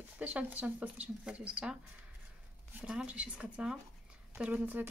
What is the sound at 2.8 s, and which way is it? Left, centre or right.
Speech, centre.